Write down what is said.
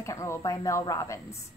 Second Rule by Mel Robbins.